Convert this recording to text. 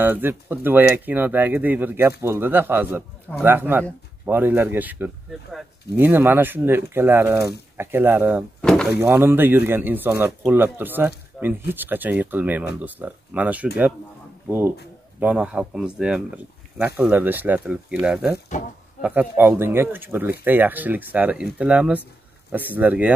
Deb xuddi boya kinodagidek bir gap bo'ldi-da hozir. Rahmat, boringlarga shukur. Meni mana shunday ukalarim, akalarim va yonimda yurgan insonlar qo'llab tursa, men hech qachon yiqilmayman do'stlar. Mana shu gap bu dono xalqimizda ham bir naqllarda ishlatilib keladi. Faqat oldinga kuch birlikda yaxshilik sari intilamiz va sizlarga.